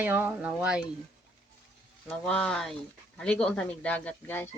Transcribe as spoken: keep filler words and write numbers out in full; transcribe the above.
Ayo, laway. Laway. Haligo ang tamig dagat, guys.